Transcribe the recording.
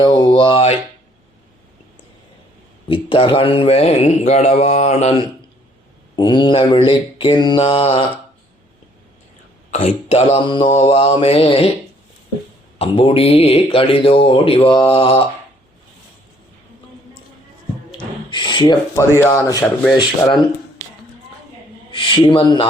வாய் வித்தகன் வேங்கடவாணன் உன்ன விழிக்கின்னா கைத்தலம் நோவாமே அம்புடி கடிதோடிவா. ஸ்ரீயப்பதியான சர்வேஸ்வரன் ஸ்ரீமன்.